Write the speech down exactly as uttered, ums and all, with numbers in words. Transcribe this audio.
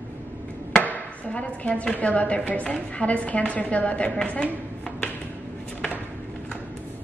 So how does Cancer feel about their person? How does Cancer feel about their person?